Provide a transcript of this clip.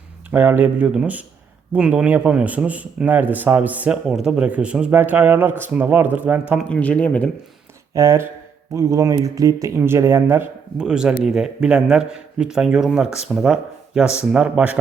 Ayarlayabiliyordunuz. Bunda onu yapamıyorsunuz. Nerede sabitse orada bırakıyorsunuz. Belki ayarlar kısmında vardır. Ben tam inceleyemedim. Eğer bu uygulamayı yükleyip de inceleyenler, bu özelliği de bilenler lütfen yorumlar kısmına da yazsınlar. Başka